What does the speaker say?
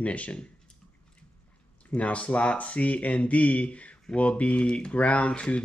Ignition. Now slot C and D will be ground to